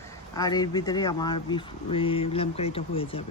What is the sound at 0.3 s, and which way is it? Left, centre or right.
Speech, centre.